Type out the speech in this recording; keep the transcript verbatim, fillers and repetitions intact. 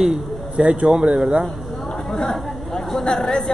Se ha hecho hombre de verdad. Alguna recia.